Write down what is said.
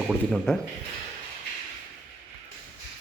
കൊടുത്തിട്ടുണ്ട്.